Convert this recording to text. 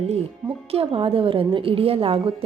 ಮುಖ್ಯವಾದವರನ್ನು ಹಿಡಿಯಲಾಗುತ್ತೆ.